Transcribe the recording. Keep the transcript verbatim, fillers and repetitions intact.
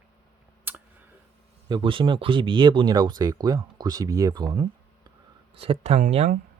여기 보시면 구십이 회분이라고 써 있고요. 구십이 회분 세탁량.